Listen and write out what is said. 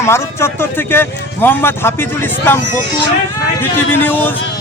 মারুফ চত্বর থেকে মোহাম্মদ হাফিজুল ইসলাম বকুল, BTV news.